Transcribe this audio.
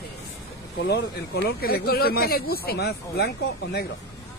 El color que le guste más, más blanco o negro.